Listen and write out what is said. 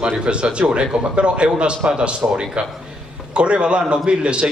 Manifestazione, ecco, ma però è una spada storica. Correva l'anno